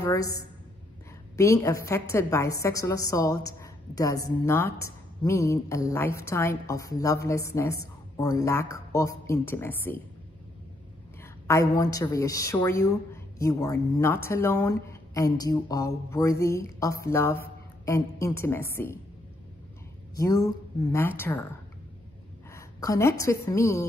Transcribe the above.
Being affected by sexual assault does not mean a lifetime of lovelessness or lack of intimacy. I want to reassure you, you are not alone and you are worthy of love and intimacy. You matter. Connect with me.